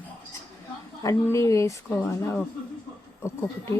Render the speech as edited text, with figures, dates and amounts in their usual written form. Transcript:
అన్నీ వేసుకోవాలా ఒక్కొక్కటి.